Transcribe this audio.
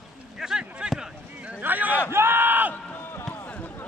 Przegraj! Jajo!